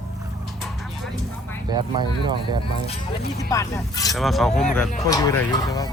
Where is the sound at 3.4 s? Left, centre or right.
Centre.